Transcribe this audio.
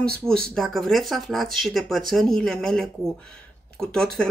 Am spus, dacă vreți să aflați și de pățăniile mele cu tot felul.